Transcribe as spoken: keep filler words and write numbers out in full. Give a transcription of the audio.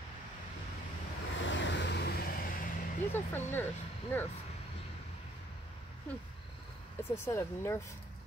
These are for Nerf. Nerf. Hmm. It's a set of Nerf.